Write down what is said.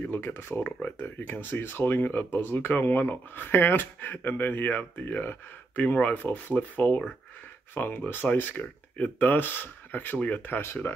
You look at the photo right there. You can see he's holding a bazooka in one hand, and then he have the beam rifle flipped forward from the side skirt. It does actually attach to that.